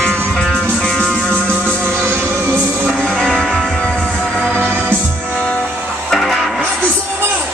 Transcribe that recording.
Thank you so much.